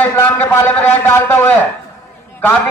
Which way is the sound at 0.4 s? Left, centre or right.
Left.